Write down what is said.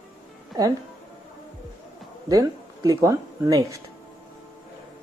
and then click on next.